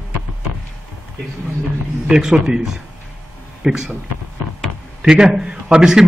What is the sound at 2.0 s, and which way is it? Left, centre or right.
A man's voice, centre.